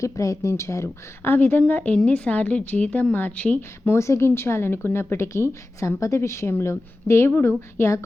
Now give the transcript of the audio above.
ప్రయత్నించారు. ఆ విధంగా ఎన్నిసార్లు జీతం మార్చి మోసగించాలనుకున్నప్పటికీ సంపద విషయంలో దేవుడు.